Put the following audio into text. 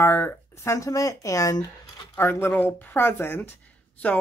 Our sentiment and our little present. So